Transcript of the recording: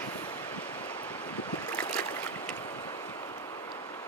(no speech)